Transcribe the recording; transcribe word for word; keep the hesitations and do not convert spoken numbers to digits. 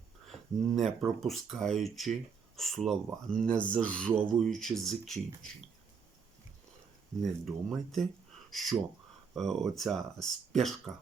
Не пропускаючи слова, не зажовуючи закінчення. Не думайте, що е, оця спешка.